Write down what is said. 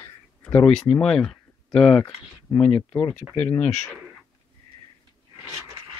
Второй снимаю. Так, монитор теперь наш.